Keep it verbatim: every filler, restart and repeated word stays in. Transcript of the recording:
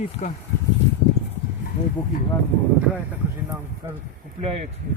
Дай Бог і гарного врожаю також і нам. Кажуть, купляють.